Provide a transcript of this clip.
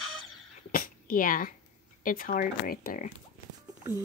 Yeah, it's hard right there.